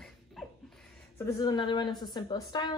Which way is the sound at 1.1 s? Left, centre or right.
Centre.